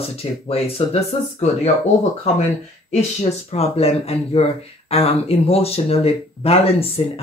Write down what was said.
Positive way. So this is good. You're overcoming issues, problem, and you're emotionally balancing.